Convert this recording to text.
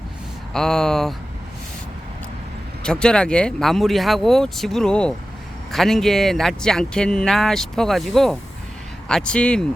적절하게 마무리하고 집으로 가는 게 낫지 않겠나 싶어가지고 아침.